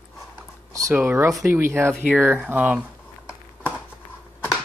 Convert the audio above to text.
So roughly we have here